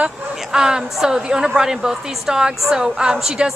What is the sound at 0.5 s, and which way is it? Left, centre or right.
A woman's voice, centre.